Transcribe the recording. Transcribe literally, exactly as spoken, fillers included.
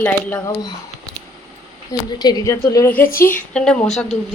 Light লাগাবো। এখানটা টেডিটা তুলে রেখেছি, এখানটা মশার ধূপ।